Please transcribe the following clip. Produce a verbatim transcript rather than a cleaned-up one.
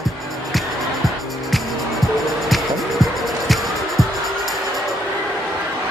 Sånn.